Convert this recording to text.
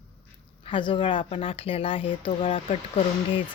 हा जो गळा आपण आखलेला आहे तो गळा कट करून घ्यायचा.